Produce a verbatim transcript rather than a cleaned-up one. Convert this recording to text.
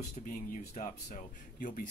To being used up, so you'll be